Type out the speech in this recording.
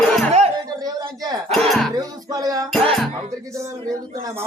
రేవులు అంటే రేవు చూసుకోవాలిగా. అవతలికి రేవు చూస్తున్నా.